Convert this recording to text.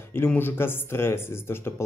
Или у мужика стресс из-за того, что